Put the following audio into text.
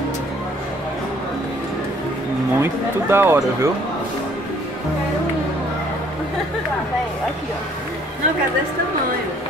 Muito da hora, viu? Aqui, ó. Não, quero desse tamanho.